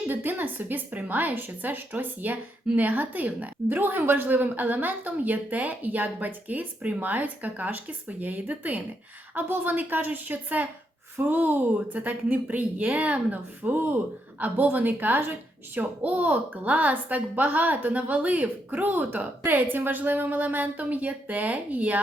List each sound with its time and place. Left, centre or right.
0.1 s a woman's voice: right